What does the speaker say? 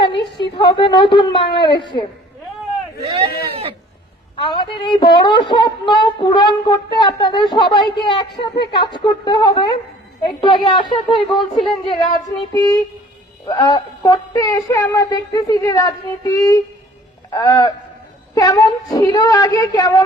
নিশ্চিত হবে নতুন বাংলাদেশে। আমাদের এই বড় স্বপ্ন পূরণ করতে আপনাদের সবাইকে একসাথে কাজ করতে হবে। একটু আগে আরশাদ ভাই বলছিলেন যে রাজনীতি করতে এসে আমরা দেখতেছি যে রাজনীতি কেমন ছিল আগে, কেমন।